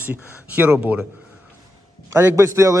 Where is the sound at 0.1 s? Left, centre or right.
Centre.